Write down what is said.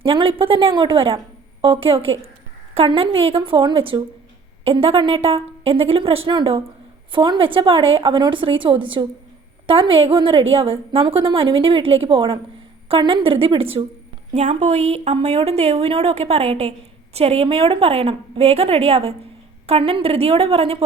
ഞങ്ങളിപ്പോൾ തന്നെ അങ്ങോട്ട് വരാം. Okay okay. Kannan വേഗം ഫോൺ വെച്ചു. എന്താ കണ്ണേട്ടാ, എന്തെങ്കിലും പ്രശ്നമുണ്ടോ? ഫോൺ വെച്ച പാടെ അവനോട് ശ്രീ ചോദിച്ചു. താൻ വേഗം ഒന്ന് റെഡിയാവ്, നമുക്കൊന്ന് മനുവിന്റെ വീട്ടിലേക്ക് പോകണം. കണ്ണൻ ധൃതി പിടിച്ചു. ഞാൻ പോയി അമ്മയോടും ദേവുവിനോടും ഒക്കെ പറയട്ടെ, ചെറിയമ്മയോടും പറയണം. വേഗം റെഡിയാവ്. കണ്ണൻ ധൃതിയോടെ പറഞ്ഞ്.